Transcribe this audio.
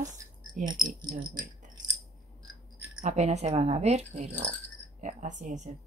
Y aquí dos vueltas. Apenas se van a ver, pero así es el